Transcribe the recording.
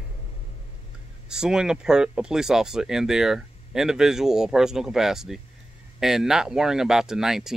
Suing a police officer in their individual or personal capacity and not worrying about the 19